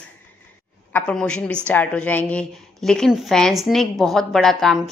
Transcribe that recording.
अब प्रमोशन भी स्टार्ट हो जाएंगे। लेकिन फैंस ने एक बहुत बड़ा काम।